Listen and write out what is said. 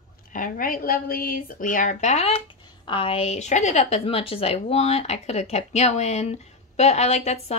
All right, lovelies, we are back. I shredded up as much as I want. I could have kept going, but I like that size.